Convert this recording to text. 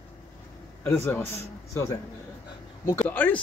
ありがとうございます。すいません。もう一回アリス。